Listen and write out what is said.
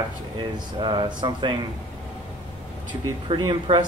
Is something to be pretty impressed.